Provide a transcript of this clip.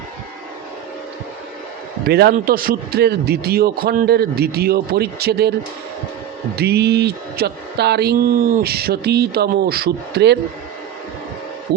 বেদান্ত সূত্রের দ্বিতীয় খণ্ডের দ্বিতীয় পরিচ্ছেদের 42তম সূত্রের।